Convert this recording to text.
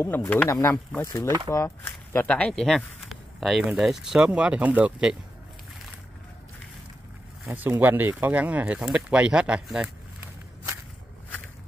4 năm rưỡi 5 năm mới xử lý có cho trái chị ha. Tại mình để sớm quá thì không được chị. Xung quanh thì có gắn hệ thống bích quay hết rồi đây.